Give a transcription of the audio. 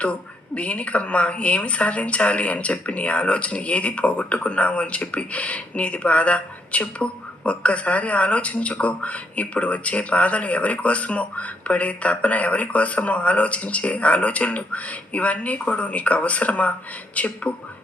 దీనికమ్మా ఏమి సాధించాలి అని చెప్పి నీ ఆలోచన ఏది పోగొట్టుకున్నావు అని చెప్పి నీది బాధ చెప్పు. ఒక్కసారి ఆలోచించుకో. ఇప్పుడు వచ్చే బాధలు ఎవరి కోసమో, పడే తపన ఎవరి కోసమో, ఆలోచించే ఆలోచనలు ఇవన్నీ కూడా నీకు అవసరమా చెప్పు.